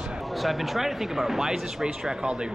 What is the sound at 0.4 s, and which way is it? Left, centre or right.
Speech, centre.